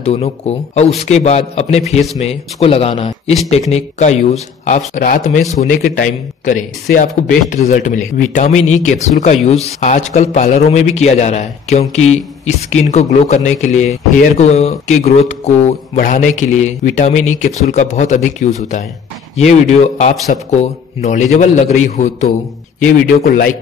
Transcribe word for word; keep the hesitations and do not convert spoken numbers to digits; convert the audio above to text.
दोनों को, और उसके बाद अपने फेस में उसको लगाना है। इस टेक्निक का यूज आप रात में सोने के टाइम करें, इससे आपको बेस्ट रिजल्ट मिले। Vitamin E capsule का यूज आजकल पार्लरों में भी किया जा रहा है, क्योंकि स्किन को ग्लो करने के लिए, हेयर को के ग्रोथ को बढ़ाने के लिए vitamin E capsule का बहुत अधिक यूज होता है। ये वीडियो आप सबको नॉलेजेबल लग रही हो तो ये वीडियो को लाइक।